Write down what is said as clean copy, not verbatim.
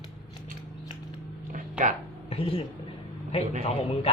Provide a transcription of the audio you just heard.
กัด เฮ้ยสองของมึงกัด